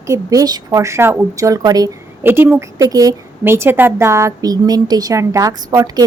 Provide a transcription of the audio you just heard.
বেশ ফর্সা উজ্জ্বল করে। এটি মুখ থেকে মেছেতার দাগ, পিগমেন্টেশন, ডার্ক স্পটকে